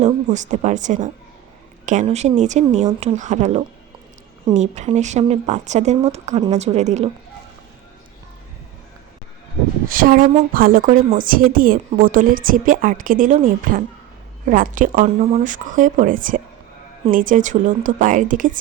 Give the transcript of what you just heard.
বুঝতে পারছে না কেন সে নিজের নিয়ন্ত্রণ হারালো। নিভ্রানের সামনে বাচ্চাদের মতো কান্না জুড়ে দিল। সারা মুখ ভালো করে মুছিয়ে দিয়ে বোতলের ছিপে আটকে দিল নিভ্রান। রাত্রি অন্যমনস্ক হয়ে পড়েছে। নিজের ঝুলন্ত পায়ের দিকে।